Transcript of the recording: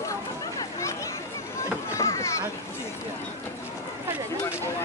哎，你看着他姐姐。他人。